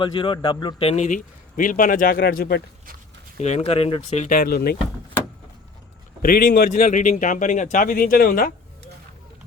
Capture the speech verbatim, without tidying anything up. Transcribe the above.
Zero W ten ఇది. Wheel పైన జాగ్రత్త చూపెట్టు. ఇక వెనక రెండు సీల్ టైర్లు ఉన్నాయి. Reading original, reading tampering. చాబీ దీంట్లోనే ఉందా?